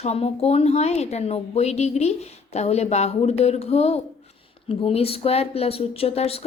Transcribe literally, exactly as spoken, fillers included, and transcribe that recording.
সমকোণ হয়, এটা নব্বই ডিগ্রি, তাহলে বাহুর দৈর্ঘ্য ভূমি স্কোয়ার প্লাস উচ্চতার স্কোয়ার।